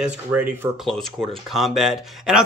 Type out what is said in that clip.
Ready for close quarters combat. And I